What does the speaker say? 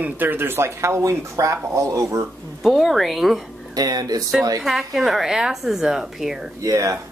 There's like Halloween crap all over. Boring. And it's like packing our asses up here. Yeah.